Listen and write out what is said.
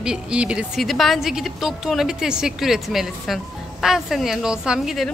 İyi birisiydi. Bence gidip doktoruna bir teşekkür etmelisin. Ben senin yerinde olsam giderim.